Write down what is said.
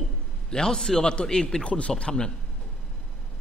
ແລະ ເຮົາເຊື່ອວ່າຕົນເອງເປັນຄົນຊອບທຳນັ້ນ.